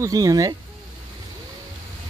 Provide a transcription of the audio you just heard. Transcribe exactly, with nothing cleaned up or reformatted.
Cozinha, né?